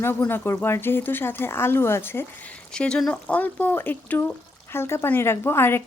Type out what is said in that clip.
ভুনা করবো। আর যেহেতু সাথে আলু আছে সেজন্য অল্প একটু হালকা পানি রাখবো। আর